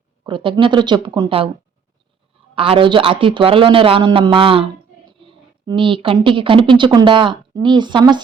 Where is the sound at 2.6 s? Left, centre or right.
Right.